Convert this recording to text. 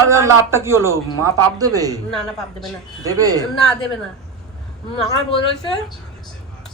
লাভটা কি হলো? মা পাপ দেবে? না না, পাপ দেবে না। দেবে? না, দেবে না। মা বলেছে।